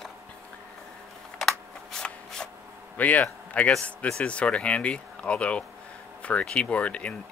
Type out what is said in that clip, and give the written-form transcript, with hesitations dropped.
But yeah, I guess this is sort of handy, although for a keyboard in